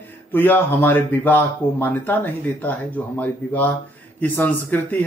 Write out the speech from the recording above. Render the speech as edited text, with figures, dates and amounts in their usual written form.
तो यह हमारे विवाह को मान्यता नहीं देता है। जो हमारी विवाह की संस्कृति।